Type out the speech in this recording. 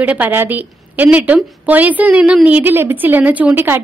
പരാതി. എന്നിട്ടും പോലീസിൽ നിന്നും നീതി ലഭിച്ചില്ലെന്ന് ചൂണ്ടിക്കാട്ടി.